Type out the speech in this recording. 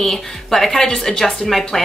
But I kind of just adjusted my plan.